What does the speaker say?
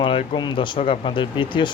আলাইকুম দর্শক, আপনাদের প্রীতি।